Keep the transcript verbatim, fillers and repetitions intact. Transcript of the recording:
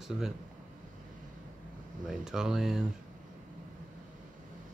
Of it. Made in Thailand.